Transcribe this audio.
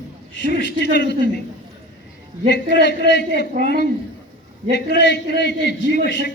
సృష్టి జరుగుతుంది. ఎక్కడెక్కడైతే ప్రాణం, ఎక్కడెక్కడైతే జీవశక్తి.